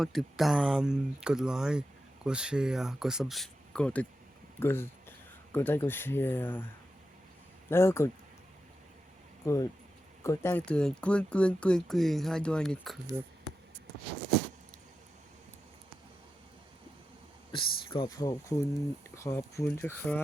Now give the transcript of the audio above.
ติดตามกดไลค์กดแชร์กด sub กดติดกดไลค์กดแชร์ แล้วก็ กดแจ้งเตือนกวนกวนกวนกวนให้ด้วยนะครับ ขอบคุณขอบคุณครับ